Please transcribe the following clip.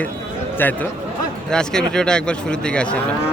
চাইতো। আজকের ভিডিওটা একবার শুরুর দিকে আসি আমরা।